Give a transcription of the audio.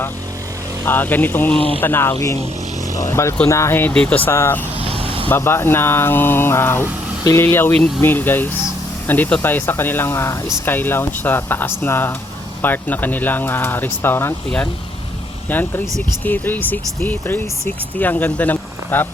Ganitong tanawin. So, balkonahe dito sa baba ng Pililla Windmill, guys. Nandito tayo sa kanilang Sky Lounge sa taas na part na kanilang restaurant. Yan. Yan, 360, 360, 360. Ang ganda ng.